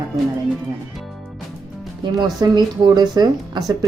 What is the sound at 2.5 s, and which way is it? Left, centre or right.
Speech, right.